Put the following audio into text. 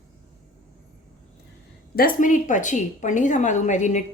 10 minute પછી પનીર અમારું marinate.